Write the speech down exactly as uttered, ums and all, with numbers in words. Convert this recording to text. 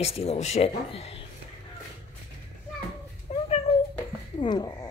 Nasty little shit.